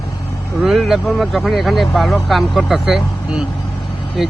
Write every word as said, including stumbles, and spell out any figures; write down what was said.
রুনেল দেববর্মা যখন এখানে ভালো কাম করতেছে, হুম। এই।